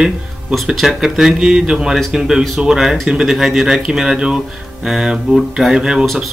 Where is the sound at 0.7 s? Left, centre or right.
Centre.